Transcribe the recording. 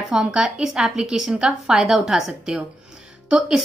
Platform का, इस application का फायदा उठा सकते हो। तो इस